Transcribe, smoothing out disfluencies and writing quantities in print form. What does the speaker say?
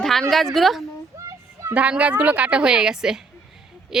ধান গাছগুলো কাটা হয়ে গেছে।